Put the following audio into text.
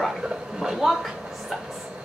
My luck sucks.